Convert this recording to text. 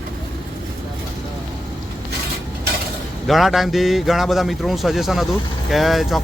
ઘણા ટાઈમથી ઘણા બધા મિત્રોનું સજેશન હતું કે ચોક.